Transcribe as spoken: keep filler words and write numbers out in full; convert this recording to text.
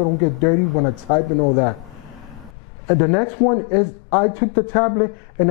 Don't get dirty when I type and all that. And the next one is I took the tablet and